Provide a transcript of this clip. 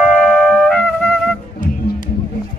(no speech)